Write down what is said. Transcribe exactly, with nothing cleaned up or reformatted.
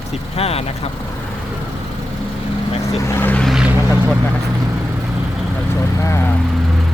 สิบห้า นะครับ แม็กซิสเดี๋ยวมากันชนนะฮะ กันชนหน้า